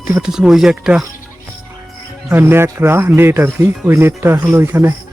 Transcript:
দেখতে পাচ্ছেন ওই যে একটা ন্যাকড়া নেট আর কি, ওই নেটটা আসলে ওইখানে।